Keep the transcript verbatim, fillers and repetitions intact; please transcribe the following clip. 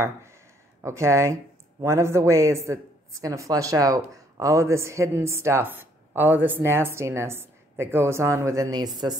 Okay? One of the ways that it's gonna flush out all of this hidden stuff, all of this nastiness that goes on within these systems.